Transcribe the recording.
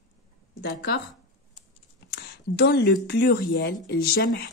D'accord? Dans le pluriel, الجمع.